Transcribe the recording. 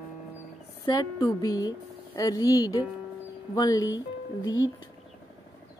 Said to be read only read.